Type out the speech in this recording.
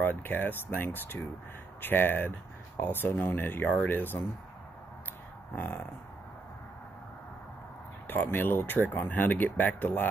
Broadcast, thanks to Chad, also known as Yardism. Taught me a little trick on how to get back to